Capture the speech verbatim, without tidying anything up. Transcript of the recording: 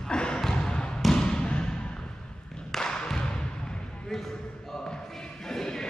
Three.